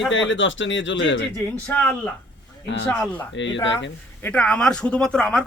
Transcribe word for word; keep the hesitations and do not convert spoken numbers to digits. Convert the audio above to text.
চাইলে দশটা নিয়ে চলে যাবেন। জি জি জি ইনশাআল্লাহ, ইনশাআল্লাহ। এটা এই যে দেখেন। এটা আমার শুধুমাত্র আমার।